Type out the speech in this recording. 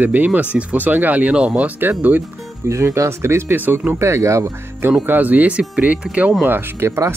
É bem mansinho. Se fosse uma galinha normal, você que é doido. Podia juntar umas três pessoas que não pegava. Então, no caso, esse preto que é o macho, que é pra